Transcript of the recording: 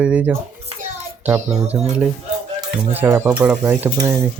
દેજો. તો આપણે હવે જમી લઈ. મસાલા પાપડ આપણે આઈટમ બનાવી.